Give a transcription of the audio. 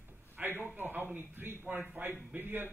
I don't know how many, 3.5 million.